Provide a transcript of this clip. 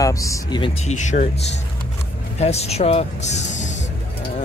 Even t-shirts, pest trucks.